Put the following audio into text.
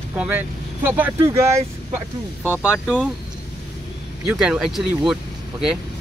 Comment for part 2, guys. Part 2. For part 2, you can actually vote, okay?